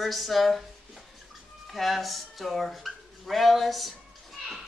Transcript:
Bursa pastoralis.